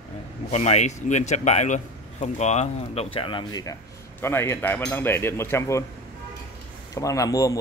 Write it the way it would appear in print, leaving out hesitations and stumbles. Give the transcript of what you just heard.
Một con máy nguyên chất bãi luôn, không có động chạm làm gì cả. Con này hiện tại vẫn đang để điện 100V. Các bác nào mua.